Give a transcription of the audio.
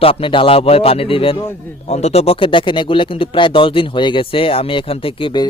তো আপনি ডালা উপায়ে পানি দিবেন। অন্তত পক্ষে দেখেন এগুলো কিন্তু প্রায় 10 দিন হয়ে গেছে। আমি এখান থেকে।